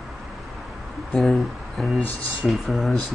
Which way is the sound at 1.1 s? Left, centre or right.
Centre.